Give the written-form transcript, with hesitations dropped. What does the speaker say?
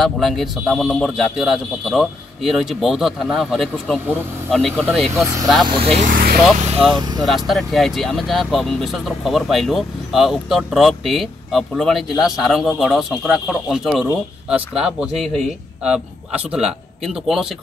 Balangir 57 number ଜାତୀୟ ରାଜପଥର ଇଏ ରହିଛି ବୌଦ୍ଧ ଥାନା ହରେକୃଷ୍ଣପୁର ନିକଟରେ ଏକ ସ୍କ୍ରାପ୍ ବୋଝେଇ ଟ୍ରକ୍ ରାସ୍ତାରେ ଠିଆ ହେଇଛି। ଆମେ ଯାହା ବିଶ୍ୱସ୍ତ ଖବର ପାଇଲୁ, ଉକ୍ତ ଟ୍ରକ୍ଟି ଫୁଲବାଣୀ ଜିଲ୍ଲା ସାରଙ୍ଗଗଡ଼ ଶଙ୍କରାଖଡ଼ ଅଞ୍ଚଳରୁ ସ୍କ୍ରାପ୍ ବୋଝେଇ ହୋଇ ଆସୁଥିଲା, କିନ୍ତୁ କୌଣସି।